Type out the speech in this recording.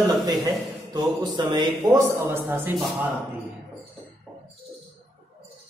लगते हैं तो उस समय कोष अवस्था से बाहर आती है।